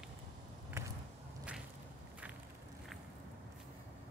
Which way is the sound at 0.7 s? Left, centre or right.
Centre.